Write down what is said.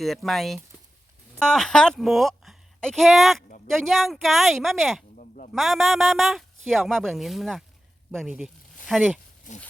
กิดใหม่ อาดหมูไอ้แขกเจ้าย่างไก่มาแม่ มามามามาเขี่ยออกมาเบื้องนี้มันนะเบื้องนี้ดิฮะดิ